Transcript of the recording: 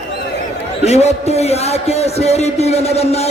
ಇವತ್ತು ಯಾಕೆ ಸೇರಿದ್ದೀವಿ ಅನ್ನೋದನ್ನ.